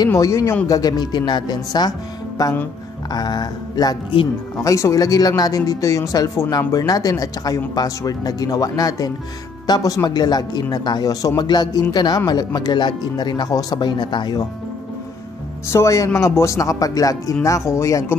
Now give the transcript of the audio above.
Mo, yun yung gagamitin natin sa pang login. Okay, so ilagay lang natin dito yung cellphone number natin at saka yung password na ginawa natin. Tapos magla-login na tayo. So mag-login ka na, magla-login na rin ako, sabay na tayo. So ayan mga boss, nakapag-login na ako. Ayan, kung